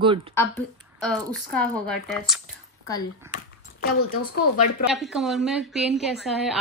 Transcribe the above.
Good. अब उसका होगा टेस्ट कल, क्या बोलते हैं उसको, वर्ड। आपकी कमर में पेन कैसा है?